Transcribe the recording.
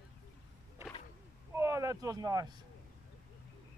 Oh, that was nice.